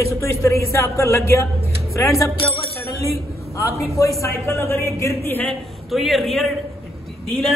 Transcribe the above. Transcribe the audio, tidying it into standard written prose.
देख सकते हो इस तरीके से आपका लग गया। फ्रेंड्स अब क्या होगा, सडनली आपकी कोई साइकिल अगर ये गिरती है तो ये रियर डीलर।